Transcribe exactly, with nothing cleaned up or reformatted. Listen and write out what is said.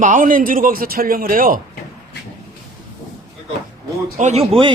망원 렌즈로 거기서 촬영을 해요. 그러니까 뭐 어, 이거 뭐예요?